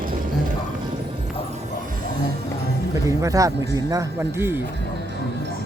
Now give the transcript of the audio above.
กฐินพระธาตุหมื่นหินนะวันที่